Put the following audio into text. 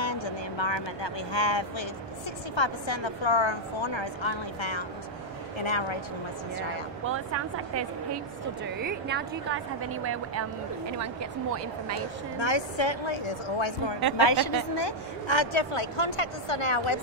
And the environment that we have. 65% of the flora and fauna is only found in our region in Western Australia. Well, it sounds like there's heaps to do. Now, do you guys have anywhere anyone can get some more information? Most certainly. There's always more information, isn't there? Definitely. Contact us on our website.